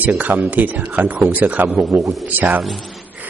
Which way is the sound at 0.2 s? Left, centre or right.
Right.